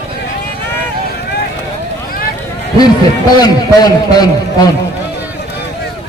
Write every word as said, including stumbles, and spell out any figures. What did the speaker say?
फिर से पवन पवन पवन पवन।